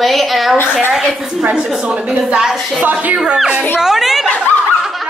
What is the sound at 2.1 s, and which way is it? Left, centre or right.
Speech, right.